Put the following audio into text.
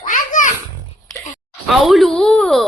ಅವಳು.